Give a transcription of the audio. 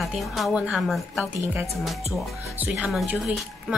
打电话问他们到底应该怎么做，所以他们就会慢。